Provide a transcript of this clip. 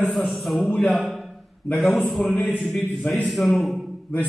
Nestašica ulja, da ga uskoro neće biti za ishranu, već.